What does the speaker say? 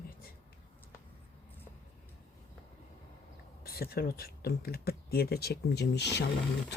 Evet. Bu sefer oturttum. Lıpırt diye de çekmeyeceğim inşallah.